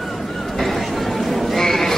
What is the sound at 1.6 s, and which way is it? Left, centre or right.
Sheep, centre.